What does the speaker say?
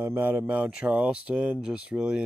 I'm out at Mount Charleston, just really